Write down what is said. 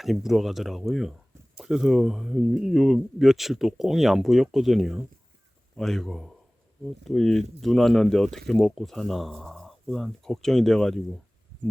물어가더라고요. 그래서 요 며칠 또 꽁이 안 보였거든요. 아이고, 또 이 눈 왔는데 어떻게 먹고 사나 난 걱정이 돼가지고.